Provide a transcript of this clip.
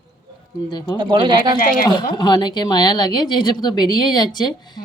দেখো বড় জায়গা আনতে হবে। অনেকে মায়া লাগে যে এটা তো বেরিয়েই যাচ্ছে।